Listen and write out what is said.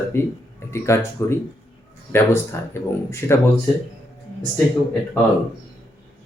একটি কার্যকরী ব্যবস্থা এবং সেটা বলছে স্টেকো এট আল।